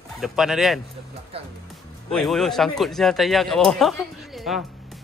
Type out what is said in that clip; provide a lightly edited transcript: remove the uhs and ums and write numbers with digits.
Depan ada kan? Belakang. Oi, oi, oi, sangkut sia tayar kat bawah. Ha.